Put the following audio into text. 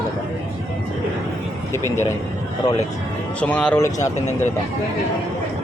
Depende rin. Rolex. So mga Rolex natin din dito.